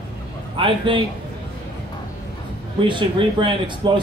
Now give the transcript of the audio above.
I think we should rebrand Xplosiv.